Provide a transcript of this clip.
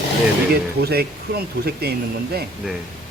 네네네. 이게 도색, 크롬 도색되어 있는 건데 네.